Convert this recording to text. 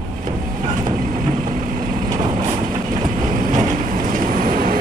(no speech)